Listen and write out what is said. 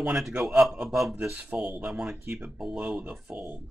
Want it to go up above this fold. I want to keep it below the fold.